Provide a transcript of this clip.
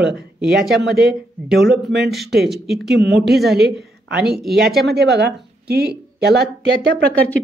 याच्यामध्ये development stage इतकी मोठी झाली आणि याच्यामध्ये बघा की याला त्या त्या प्रकारची.